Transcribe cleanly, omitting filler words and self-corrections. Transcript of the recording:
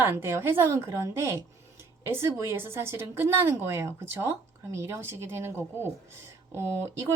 안 돼요. 해석은 그런데 SV에서 사실은 끝나는 거예요. 그쵸? 그러면 1형식이 되는 거고 이걸.